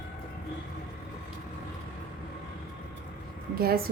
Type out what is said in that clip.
Gas.